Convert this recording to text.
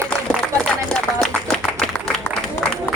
గొప్పతనంగా భావిస్తూ.